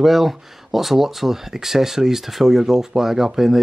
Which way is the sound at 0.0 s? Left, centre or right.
Centre.